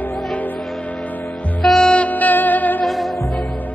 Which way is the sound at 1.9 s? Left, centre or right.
Left.